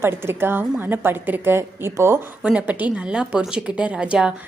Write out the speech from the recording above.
படுத்திருக்க, அவமானப்படுத்திருக்க. இப்போ உன்னை பற்றி நல்லா புரிஞ்சுக்கிட்ட ராஜா.